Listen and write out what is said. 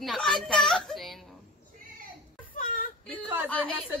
Not the entire thing, you know. Because you're not